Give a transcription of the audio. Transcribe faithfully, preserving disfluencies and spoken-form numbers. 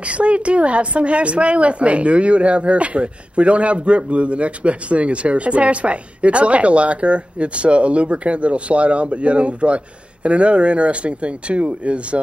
Actually do have some hairspray with me. I knew you would have hairspray. If we don't have grip glue, the next best thing is hairspray. It's hairspray. okay. It's like a lacquer. It's a lubricant that'll slide on, but yet mm-hmm. it'll dry. And another interesting thing, too, is... Uh,